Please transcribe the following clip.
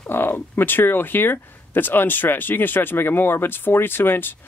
material here that's unstretched. You can stretch and make it more, but it's 42 inch.